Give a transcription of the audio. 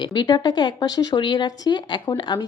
বিটারটাকে একপাশে সরিয়ে রাখছি। এখন আমি